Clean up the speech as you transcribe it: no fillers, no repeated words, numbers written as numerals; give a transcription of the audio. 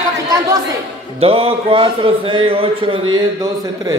Capitán, 12. 2, 4, 6, 8, 10, 12, 13.